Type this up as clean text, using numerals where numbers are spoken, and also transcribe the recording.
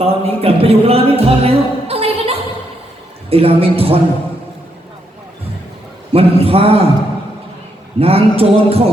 ตอนนี้กลับไปอยู่รามินทรแล้ว อะไรกันนะ ไอ้รามินทอน มันพา นางโจรเข้า